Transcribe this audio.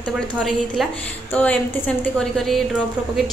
ସେତେବେଳେ ଥରେ ହେଇଥିଲା। ତ ଏମିତି ସେମିତି କରି କରି ଡ୍ରପ୍ ଫ୍ରପ୍ ପକେଇ।